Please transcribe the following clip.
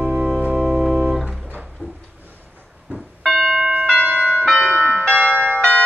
(no speech)